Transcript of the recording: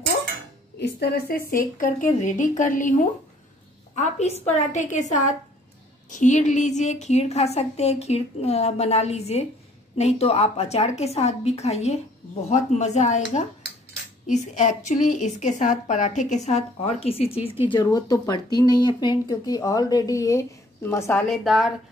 को इस तरह से सेक करके रेडी कर ली हूँ। आप इस पराठे के साथ खीर लीजिए, खीर खा सकते हैं, खीर बना लीजिए, नहीं तो आप अचार के साथ भी खाइए, बहुत मज़ा आएगा। एक्चुअली इसके साथ पराठे के साथ और किसी चीज़ की ज़रूरत तो पड़ती नहीं है फ्रेंड, क्योंकि ऑलरेडी ये मसालेदार।